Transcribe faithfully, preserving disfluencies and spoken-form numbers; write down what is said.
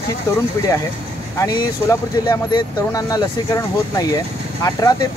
ही तरुण पिढी आहे आणि सोलापूर जिल्ह्यामध्ये तरुणांना लसीकरण होत नाही आहे. अठरा ते.